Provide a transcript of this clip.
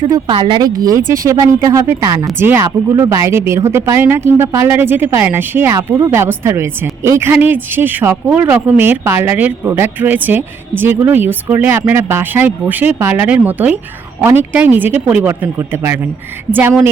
শুধু পার্লারে গিয়েই যে সেবা নিতে হবে তা না, যে আপুগুলো বাইরে বের হতে পারে না কিংবা পার্লারে যেতে পারে না, সে আপুরও ব্যবস্থা রয়েছে। এইখানে সে সকল রকমের পার্লারের প্রোডাক্ট রয়েছে, যেগুলো ইউজ করলে আপনারা বাসায় বসে পার্লারের মতোই অনেকটাই নিজেকে পরিবর্তন করতে পারবেন। যেমন।